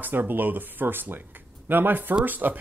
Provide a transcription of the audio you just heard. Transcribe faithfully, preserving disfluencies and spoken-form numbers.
There below the first link. Now, my first